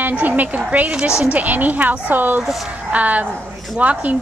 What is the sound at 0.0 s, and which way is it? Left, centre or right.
Speech, right.